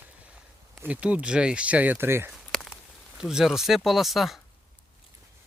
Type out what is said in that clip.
І тут вже ще є три. Тут вже розсипалося.